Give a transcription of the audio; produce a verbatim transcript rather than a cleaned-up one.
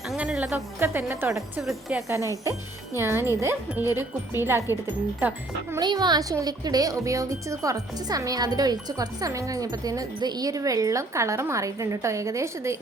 അങ്ങനെയുള്ളതൊക്കെ തന്നെ തുടച്ച് വൃത്തിയാക്കാനായിട്ട് ഞാനിത് ഈ ഒരു കുപ്പിയിലാക്കി എടുത്തിട്ടുണ്ട് കേട്ടോ. നമ്മൾ ഈ വാഷിംഗ് ലിക്വിഡ് ഉപയോഗിച്ചത് കുറച്ച് സമയം അതിലൊഴിച്ച് കുറച്ച് സമയം കഴിഞ്ഞപ്പോഴത്തേന് ഇത് ഈ ഒരു വെള്ളം കളർ മാറിയിട്ടുണ്ട് കേട്ടോ. ഏകദേശം ഇത്.